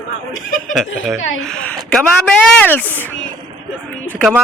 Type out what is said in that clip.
Kamabels! Si.